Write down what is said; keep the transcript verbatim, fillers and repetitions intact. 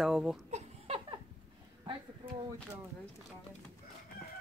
Ovu. Ajde prvo ovu ćemo da.